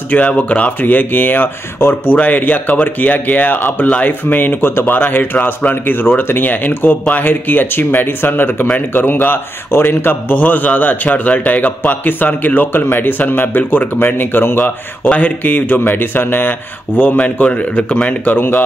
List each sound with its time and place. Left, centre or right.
0.3 s speech: left
2.1 s speech: left